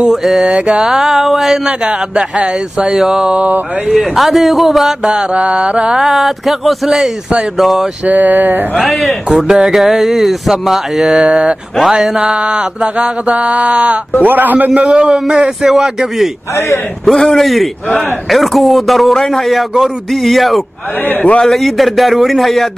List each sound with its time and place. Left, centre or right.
0.0 s speech: centre
1.7 s speech: centre
5.3 s mantra: right
5.9 s speech: centre
8.0 s a sound: right
8.9 s speech: centre
12.2 s mantra: right
14.2 s a sound: right
14.7 s speech: right; by 16.3 s centre
16.5 s a man's voice: left
17.0 s speech: centre